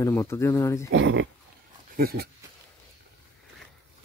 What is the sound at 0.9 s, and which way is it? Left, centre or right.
Speech, right.